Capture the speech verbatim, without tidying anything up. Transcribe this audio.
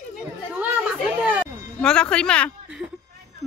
मा जाखो रिमा?